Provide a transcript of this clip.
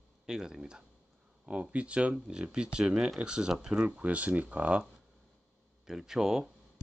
A가 됩니다. B점, 이제 B점의 X좌표를 구했으니까 별표.